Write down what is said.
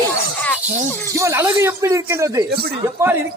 இவள் அழகு எப்படி இருக்கின்றது? எவ்வாறு?